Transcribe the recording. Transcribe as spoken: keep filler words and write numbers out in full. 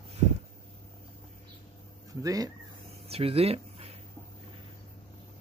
From there, through there.